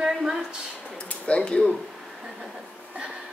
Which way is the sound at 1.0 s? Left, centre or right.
Left.